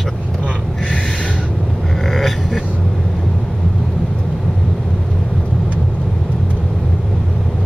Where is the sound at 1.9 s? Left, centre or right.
Centre.